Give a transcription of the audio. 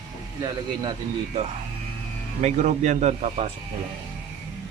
Ilalagay natin dito. May groove yan doon, papasok mo lang.